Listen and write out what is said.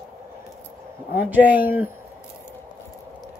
Aunt Jane.